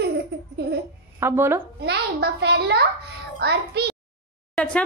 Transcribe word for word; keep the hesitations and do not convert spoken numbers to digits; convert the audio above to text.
अब बोलो। नहीं, बफेलो और पिग। अच्छा।